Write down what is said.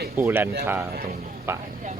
ภูแลนคาตรงป่าย